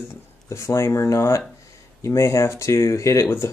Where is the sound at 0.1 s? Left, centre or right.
Left.